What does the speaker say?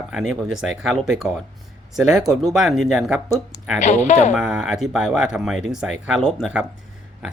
อันนี้ผมจะใส่ค่าลบไปก่อน เสร็จแล้วกดรูปบ้านยืนยันครับปุ๊บเดี๋ยวผมจะมาอธิบายว่าทำไมถึงใส่ค่าลบนะครับ